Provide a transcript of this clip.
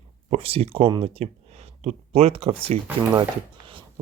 По всій комнаті. Тут плитка в цій кімнаті.